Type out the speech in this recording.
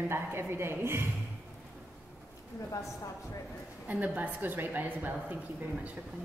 And back every day. And the bus stops right by. And the bus goes right by as well. Thank you very much for pointing.